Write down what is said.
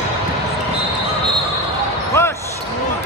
Push.